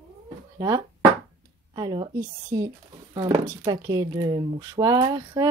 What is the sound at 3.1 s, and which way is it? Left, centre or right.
Speech, centre.